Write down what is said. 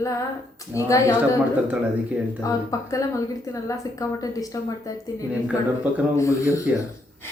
ಈಗ ಡಿಸ್ಟರ್ಬ್ ಮಾಡ್ತಾ ಇರ್ತಾಳೆ, ಅದಕ್ಕೆ ಹೇಳ್ತಾ. ಅವ್ರ ಪಕ್ಕದಲ್ಲೇ ಮಲಗಿರ್ತೀನಲ್ಲ, ಸಿಕ್ಕಾಪಟ್ಟೆ ಡಿಸ್ಟರ್ಬ್ ಮಾಡ್ತಾ ಇರ್ತೀನಿ. ನೀನೇನು ಗಂಡನ ಪಕ್ಕನ ಹೋಗಿ ಮಲಗಿರ್ತೀಯ?